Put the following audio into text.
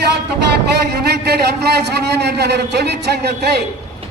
Tobacco United Employees Union என்ற ஒரு தொழிற்சங்கத்தை.